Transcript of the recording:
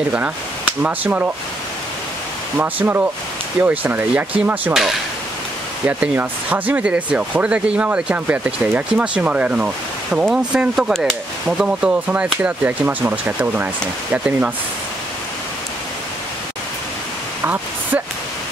るかな。マシュマロ用意したので、焼きマシュマロやってみます。初めてですよ。これだけ今までキャンプやってきて焼きマシュマロやるの、多分温泉とかでもともと備え付けだって焼きマシュマロしかやったことないですね。やってみます。熱っ。